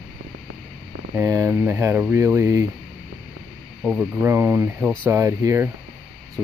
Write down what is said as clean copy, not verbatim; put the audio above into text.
And they had a really overgrown hillside here. So